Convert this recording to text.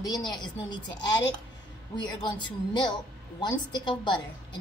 Be in there, is no need to add it. We are going to melt 1 stick of butter. And